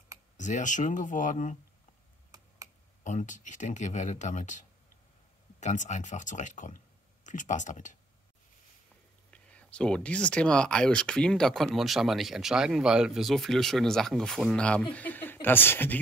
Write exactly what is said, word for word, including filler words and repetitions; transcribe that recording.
Sehr schön geworden und ich denke, ihr werdet damit ganz einfach zurechtkommen. Viel Spaß damit. So, dieses Thema Irish Cream, da konnten wir uns scheinbar nicht entscheiden, weil wir so viele schöne Sachen gefunden haben, dass die